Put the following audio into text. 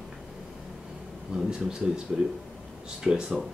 This hamster is very stressed out.